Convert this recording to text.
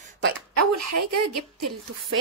طيب أول حاجة جبت التفاح.